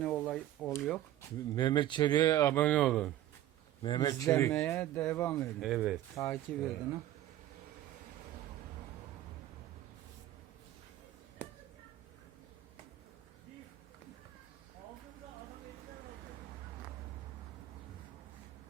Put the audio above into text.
Olay ol yok. Mehmet Çelik'e abone olun. Mehmet Çelik. İzlemeye devam edin. Evet. Takip edin. Ha.